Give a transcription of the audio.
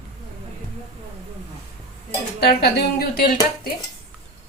तडका देऊन घेऊ, तेल टाकते.